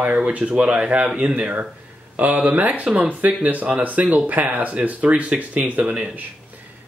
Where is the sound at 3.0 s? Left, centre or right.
Right.